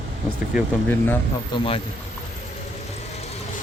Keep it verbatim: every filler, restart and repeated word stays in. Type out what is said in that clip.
Ось такий автомобіль на автоматі.